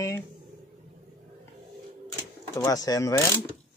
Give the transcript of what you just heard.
Tuas handrem.